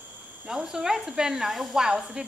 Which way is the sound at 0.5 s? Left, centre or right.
Centre.